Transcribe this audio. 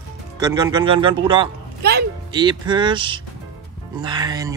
Gönn, gönn, gönn, gönn, gönn, Bruder. Gönn. Episch. Nein.